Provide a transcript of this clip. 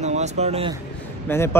नमाज़ पढ़ रहे हैं, मैंने।